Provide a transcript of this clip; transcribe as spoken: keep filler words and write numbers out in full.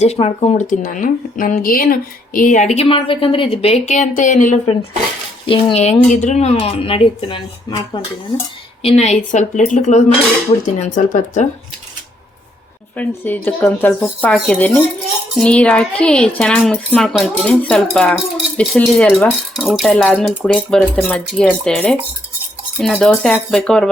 Adjust ಮಾಡ್ಕೊಂಬಿಡ್ತೀನಿ ನಾನು. ನನಗೇನು ಈ ಅಡುಗೆ ಮಾಡ್ಬೇಕಂದ್ರೆ ಇದು ಬೇಕೇ ಅಂತ ಏನಿಲ್ಲ ಫ್ರೆಂಡ್ಸ್, ಹೆಂಗೆ ಹೆಂಗಿದ್ರು ನಡೆಯುತ್ತೆ, ನಾನು ಮಾಡ್ಕೊತೀನಿ ನಾನು. ಇನ್ನು ಇದು ಸ್ವಲ್ಪ ಲಿಟ್ಲು ಕ್ಲೋಸ್ ಮಾಡಿ ಇಟ್ಬಿಡ್ತೀನಿ ಒಂದು ಸ್ವಲ್ಪ ಹೊತ್ತು ಫ್ರೆಂಡ್ಸ್. ಇದಕ್ಕೊಂದು ಸ್ವಲ್ಪ ಉಪ್ಪು ಹಾಕಿದ್ದೀನಿ, ನೀರು ಹಾಕಿ ಚೆನ್ನಾಗಿ ಮಿಕ್ಸ್ ಮಾಡ್ಕೊತೀನಿ. ಸ್ವಲ್ಪ ಬಿಸಿಲಿದೆ ಅಲ್ವಾ, ಊಟ ಎಲ್ಲ ಆದಮೇಲೆ ಕುಡಿಯೋಕ್ಕೆ ಬರುತ್ತೆ ಮಜ್ಜಿಗೆ ಅಂತೇಳಿ. ಇನ್ನು ದೋಸೆ ಹಾಕಬೇಕು ಅವ್ರು.